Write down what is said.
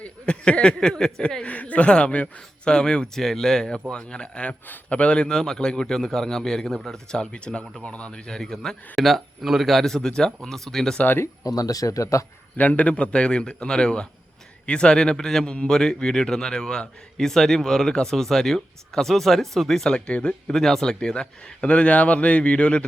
സമയം ഉച്ചയായില്ലേ? അപ്പോൾ അങ്ങനെ. അപ്പോൾ ഏതായാലും ഇന്ന് മക്കളെയും കൂട്ടി ഒന്ന് കറങ്ങാൻ വിചാരിക്കുന്നത്. ഇവിടെ അടുത്ത് ചാൽ ബീച്ചിന്റെ അങ്ങോട്ട് പോകണമെന്നാണ് വിചാരിക്കുന്നത്. പിന്നെ നിങ്ങളൊരു കാര്യം ശ്രദ്ധിച്ചാൽ, ഒന്ന് സുധീന്റെ സാരി, ഒന്നെന്റെ ഷർട്ട് കേട്ടോ. രണ്ടിനും പ്രത്യേകതയുണ്ട്. എന്നറിയുക, ഈ സാരീനെ പറ്റി ഞാൻ മുമ്പൊരു വീഡിയോ ഇട്ടിരുന്ന അറിയുക. ഈ സാരിയും വേറൊരു കസവ് സാരിയും, കസവ് സാരി സുധി സെലക്ട് ചെയ്ത്, ഇത് ഞാൻ സെലക്ട് ചെയ്തേ. എന്നാലും ഞാൻ പറഞ്ഞ ഈ വീഡിയോയിൽ.